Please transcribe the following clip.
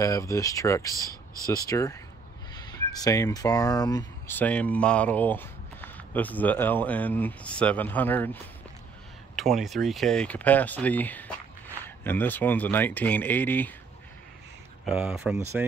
Have this truck's sister, same farm, same model. This is the LN700, 23K capacity, and this one's a 1980 from the same